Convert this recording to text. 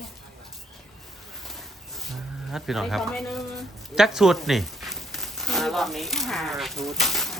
พี่น้องครับ ของแม่นึง จักชุดนี่ รอบนี้ ห้าชุด